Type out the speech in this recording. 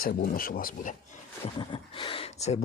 Це бонус у вас буде. Це.